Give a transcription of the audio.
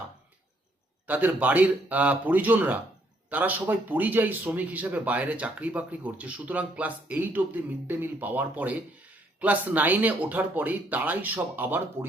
তাদের বাড়ির পরিজনরা, তারা সবাই পরিযায়ী শ্রমিক হিসেবে বাইরে চাকরি বাকরি করছে। সুতরাং ক্লাস 8 অবধি mid day meal পাওয়ার পরে ক্লাস 9-এ ওঠার পরেই তারাই সব আবার।